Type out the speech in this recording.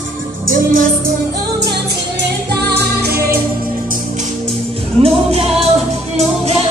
Când mă ascund în brațele tale. Nu vreau, nu vreau.